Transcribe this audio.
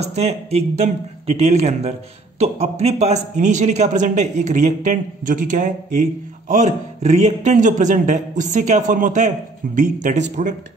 समझते हैं एकदम डिटेल के अंदर। तो अपने पास इनिशियली क्या प्रेजेंट है, एक रिएक्टेंट जो कि क्या है ए, और रिएक्टेंट जो प्रेजेंट है उससे क्या फॉर्म होता है B, that is product.